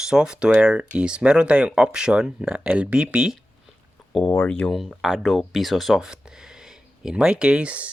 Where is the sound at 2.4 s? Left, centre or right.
Right.